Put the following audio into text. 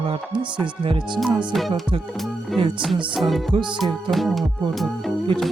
Sizler için hazırladık. Elçin Sangu, Sevdan Alabora bir.